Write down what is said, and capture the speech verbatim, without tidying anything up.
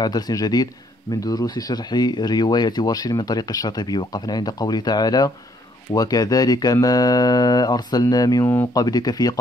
درس جديد من دروس شرح رواية ورش من طريق الشاطبي. وقفنا عند قوله تعالى: وكذلك ما أرسلنا من قبلك في.